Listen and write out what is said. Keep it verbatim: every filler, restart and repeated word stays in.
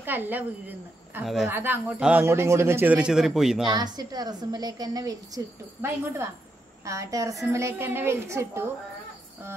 അല്ല വീഴുന്നു. അപ്പൊ അത് അങ്ങോട്ടും അത് അങ്ങോട്ടും ഇങ്ങോട്ടും ചിതറി ചിതറി പോയി. ലാസ്റ്റ് ടെറസുമ്മലേക്ക് തന്നെ വലിച്ചിട്ടു. ബാ ഇങ്ങോട്ട് വാ. ആ ടെറസുമ്മലേക്ക് തന്നെ വലിച്ചിട്ടു.